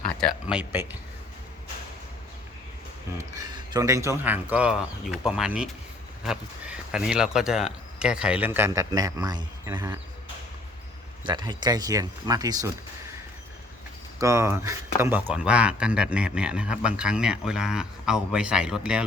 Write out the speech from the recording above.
อาจจะไม่เป๊ะ ช่วงเด้งช่วงห่างก็อยู่ประมาณนี้นะครับคราวนี้เราก็จะแก้ไขเรื่องการดัดแหนบใหม่นะฮะ ดัดให้ใกล้เคียงมากที่สุด ก็ต้องบอกก่อนว่าการดัดแหนบเนี่ยนะครับ บางครั้งเนี่ยเวลาเอาไปใส่รถแล้ว